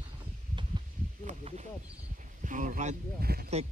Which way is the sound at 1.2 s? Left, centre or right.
Right.